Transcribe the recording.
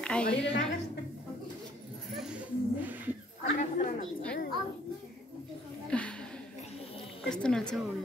कस्तो नाच्छ हौ।